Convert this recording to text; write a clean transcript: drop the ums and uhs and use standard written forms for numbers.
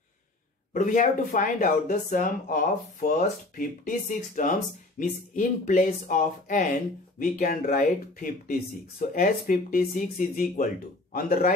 But we have to find out the sum of first 56 terms, means in place of n we can write 56. So S56 is equal to, on the right